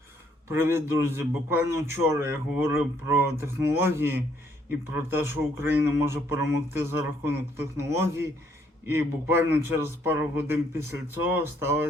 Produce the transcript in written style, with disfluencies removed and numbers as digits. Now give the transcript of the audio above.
Привіт, друзі! Буквально вчора я говорив про технології і про те, що Україна може перемогти за рахунок технологій. І буквально через пару годин після цього сталася.